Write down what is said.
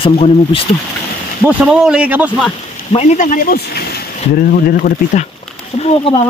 Sa mo mo pwesto. Boss, sa babaw lagi ka, boss. Mainitan ka ni, boss. Dire ko dapita. Sa babaw ka ba?